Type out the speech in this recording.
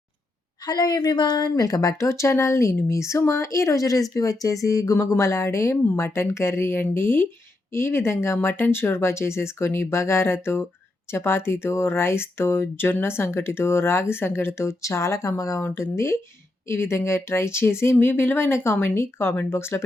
Hello everyone, welcome back to our channel. నేను మీ సుమ. ఈరోజు recipe వచ్చేసి గుమగుమలాడే మటన్ కర్రీ అండి. ఈ విధంగా మటన్ షోర్బా చేసేసుకొని బగారాతో, చపాతీతో, రైస్తో, జొన్న సంకటితో, రాగి సంకటితో చాలా కమ్మగా ఉంటుంది. ఈ విధంగా ట్రై చేసి మీ విలువైన కామెంట్ని కామెంట్ బాక్స్లో.